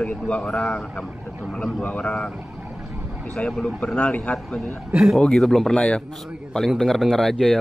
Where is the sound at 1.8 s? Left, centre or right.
Left.